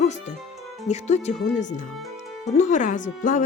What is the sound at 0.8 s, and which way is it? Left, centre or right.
Speech, left.